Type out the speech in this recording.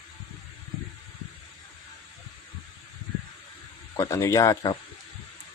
กดอนุญาตครับ